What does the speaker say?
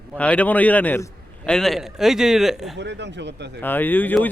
হ্যাঁ, এটা মনে হয় ইরানের। এই যে উপরে ধ্বংস করতেছে। হ্যাঁ, ওই যে।